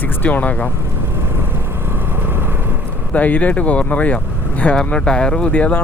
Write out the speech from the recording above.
60 ഓണാക്കാം. ധൈര്യമായിട്ട് കോർണർ ചെയ്യാം, കാരണം ടയർ പുതിയതാണ്.